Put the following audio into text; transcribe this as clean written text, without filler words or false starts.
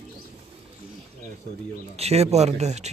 چھ پر تے۔